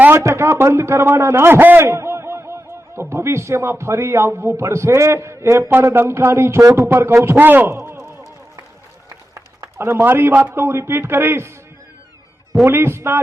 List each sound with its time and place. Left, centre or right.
0.2 s a man's voice: right
1.8 s a man's voice: right
7.3 s a man's voice: right
9.6 s a man's voice: right
12.6 s a man's voice: right